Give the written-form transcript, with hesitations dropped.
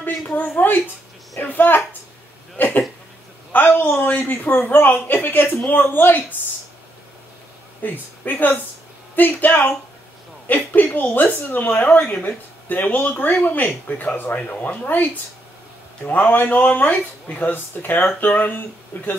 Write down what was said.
Being proved right. In fact, I will only be proved wrong if it gets more likes. Because deep down, if people listen to my argument, they will agree with me because I know I'm right. You know how I know I'm right? Because